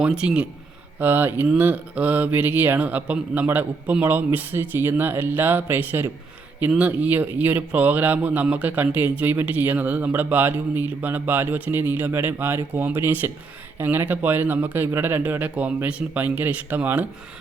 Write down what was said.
Launching ഇന്ന് വരികയാണ്. അപ്പം നമ്മുടെ ഉപ്പും മുളകും മിസ് ചെയ്യുന്ന എല്ലാ പ്രേക്ഷകരും ഇന്ന് ഈ ഒരു പ്രോഗ്രാം നമുക്ക് കണ്ട് എൻജോയ്മെൻറ്റ് ചെയ്യുന്നത് നമ്മുടെ ബാലു അച്ഛന്റെയും നീലുമ്മയുടെയും ആ ഒരു കോമ്പിനേഷൻ എങ്ങനെയൊക്കെ പോയാലും നമുക്ക് ഇവരുടെ രണ്ടുപേരുടെ കോമ്പിനേഷൻ ഭയങ്കര ഇഷ്ടമാണ്.